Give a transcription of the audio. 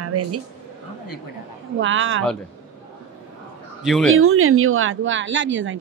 ပဲလေ။ဟိုဟာ ဟုတ်တယ်ပြင်ဦးလွင် ပြင်ဦးလွင်မျိုးက သူကအလှပြင်ဆိုင်။